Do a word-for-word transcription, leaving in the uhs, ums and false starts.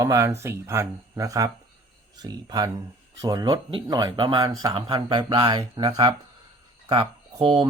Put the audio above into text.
ประมาณ สี่พัน นะครับ สี่พัน ส่วนลดนิดหน่อยประมาณ สามพัน ปลายๆนะครับ กับโคม